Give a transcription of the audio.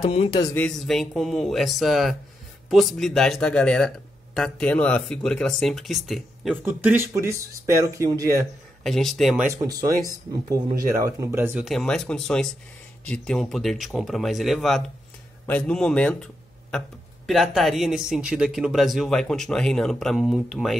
Muitas vezes vem como essa possibilidade da galera tá tendo a figura que ela sempre quis ter. Eu fico triste por isso, espero que um dia a gente tenha mais condições, o povo no geral aqui no Brasil tenha mais condições de ter um poder de compra mais elevado. Mas no momento, a pirataria nesse sentido aqui no Brasil vai continuar reinando para muito mais.